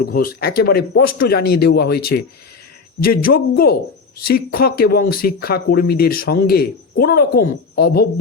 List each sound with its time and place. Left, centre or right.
0.0 s speech: left